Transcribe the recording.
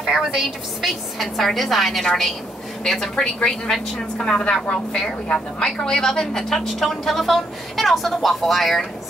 Fair was Age of Space, hence our design and our name. We had some pretty great inventions come out of that World Fair. We had the microwave oven, the touch-tone telephone, and also the waffle iron.